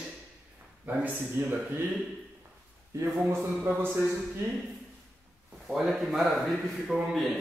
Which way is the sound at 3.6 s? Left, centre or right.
Right.